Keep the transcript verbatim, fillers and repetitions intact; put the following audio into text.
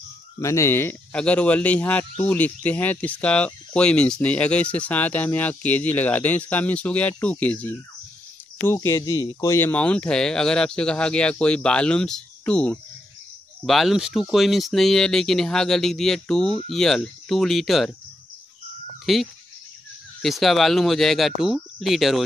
मैंने अगर ओनली यहाँ टू लिखते हैं तो इसका कोई मीन्स नहीं। अगर इसके साथ हम यहाँ के जी लगा दें, इसका मीन्स हो गया टू के जी। टू के जी कोई अमाउंट है। अगर आपसे कहा गया कोई volumes to, volumes to कोई मीन्स नहीं है, लेकिन यहाँ अगर लिख दिए to L, two litre, ठीक, इसका वॉल्यूम हो जाएगा टू लीटर हो।